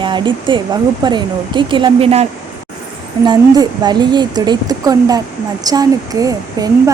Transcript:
அடித்து வகுப்பறை நோக்கி கிளம்பினாள். நந்து வலியை துடைத்து கொண்டான். மச்சானுக்கு பெண்.